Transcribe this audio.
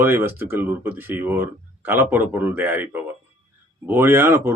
போதை வஸ்துக்கள் உற்பத்தி செய்வோர், கலப்பட பொருள் தயாரிப்பவர். போலியான பொருள்.